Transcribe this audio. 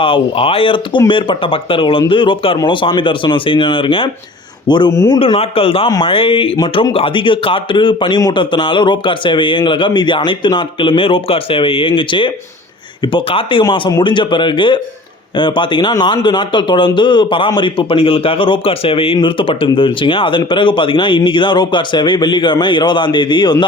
1000க்கும் மேற்பட்ட பக்தர்கள் வந்து ரோப்கார் மூலம் சாமி தரிசனம் செஞ்சனருங்க. ஒரு 3 நாட்கள் தான் மழை மற்றும் அதிக காற்று பனிமூட்டத்தினால ரோப்கார் சேவை இயங்கலங்க. மீதி அனைத்து நாட்களுமே ரோப்கார் சேவை இயங்குச்சு. இப்போ கார்த்திகை மாதம் முடிஞ்ச பிறகு பார்த்தீங்கன்னா 4 நாட்கள் தொடர்ந்து பராமரிப்பு பணிகளுக்காக ரோப்கார் சேவையை நிறுத்தப்பட்டிருந்துச்சுங்க. அதன் பிறகு பார்த்தீங்கன்னா இன்றைக்கி தான் ரோப்கார் சேவை வெள்ளிக்கிழமை 20ஆம் தேதி வந்து.